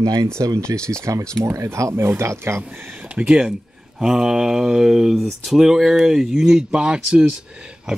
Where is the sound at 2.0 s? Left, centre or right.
Right.